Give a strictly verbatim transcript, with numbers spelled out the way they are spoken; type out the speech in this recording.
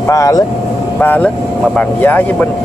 ba lít ba lít mà bằng giá với bên.